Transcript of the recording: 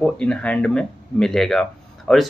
In hand में मिलेगा। और इस